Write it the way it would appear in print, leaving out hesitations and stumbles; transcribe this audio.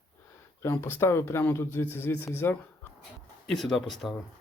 Прямо поставив, прямо тут звідси взяв і сюди поставив.